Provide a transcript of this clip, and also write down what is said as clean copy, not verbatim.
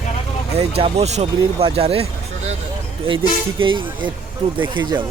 এই যাব সবরির বাজারে, এই দিক থেকেই একটু দেখে যাব।